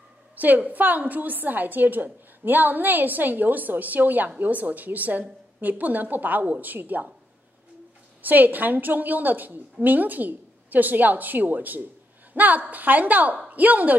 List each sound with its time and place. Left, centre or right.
0.4 s a woman's voice: right
8.2 s a woman's voice: right